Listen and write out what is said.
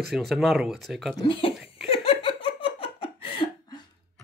Siinä on se naru, että se ei katoa.